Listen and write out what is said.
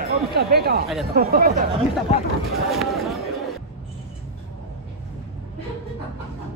ミスターベーカー。ありがとう。ミスターパーカー。